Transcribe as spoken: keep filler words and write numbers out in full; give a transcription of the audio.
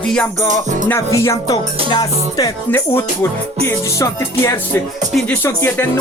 Nawijam go, nawijam to następny utwór, pięćdziesiąty pierwszy, pięćdziesiąt jeden.